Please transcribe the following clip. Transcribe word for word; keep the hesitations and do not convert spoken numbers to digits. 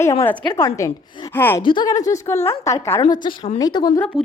আমার আজকের কন্টেন্ট। হ্যাঁ, জুতো কেন চুজ করলাম তার কারণ হচ্ছে সামনেই তো বন্ধুরা পুজো।